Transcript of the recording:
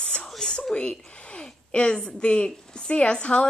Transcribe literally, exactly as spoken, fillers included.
So sweet, is the C S Holiday.